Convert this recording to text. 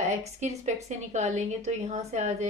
X की respect से निकालेंगे तो यहाँ से आ जाएगा।